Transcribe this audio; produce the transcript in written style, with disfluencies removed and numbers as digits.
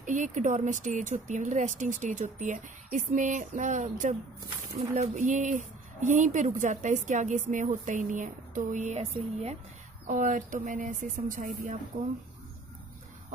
ये एक dormant stage होती है, मतलब रेस्टिंग स्टेज होती है। इसमें जब मतलब ये यहीं पे रुक जाता है, इसके आगे इसमें होता ही नहीं है। तो ये ऐसे ही है। और तो मैंने ऐसे समझाई दिया आपको।